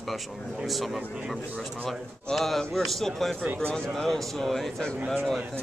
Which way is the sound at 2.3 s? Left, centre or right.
Centre.